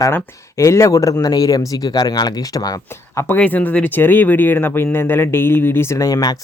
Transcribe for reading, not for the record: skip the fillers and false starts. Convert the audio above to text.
എല്ലാ കൂട്ടർക്കും തന്നെ ഈ ഒരു MCQ കാര്യങ്ങളൊക്കെ ഇഷ്ടമാകും. അപ്പോൾ ഗൈസ്, ഇന്നത്തെ ഒരു ചെറിയ വീഡിയോ ആയിരുന്നു. അപ്പോൾ ഇന്ന് എന്തായാലും ഡെയിലി വീഡിയോസ് ഇടാൻ ഞാൻ മാക്സിമം.